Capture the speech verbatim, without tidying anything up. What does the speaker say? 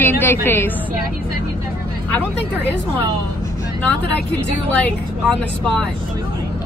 Game day face. I don't think there is one. Not that I can do like on the spot.